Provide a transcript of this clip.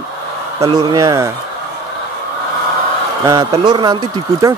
telurnya. Nah, telur nanti di gudang.